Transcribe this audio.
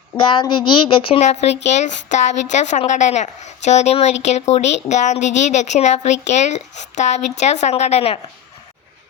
ഗാന്ധിജി ദക്ഷിണാഫ്രിക്കയിൽ സ്ഥാപിച്ച സംഘടന. ചോദ്യം ഒരിക്കൽ കൂടി: ഗാന്ധിജി ദക്ഷിണാഫ്രിക്കയിൽ സ്ഥാപിച്ച സംഘടന.